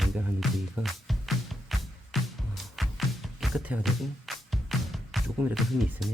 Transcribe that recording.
연결하는 부위가 깨끗해야 되고 조금이라도 흠이 있으면.